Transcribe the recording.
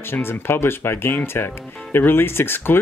And published by GameTek. It released exclusively.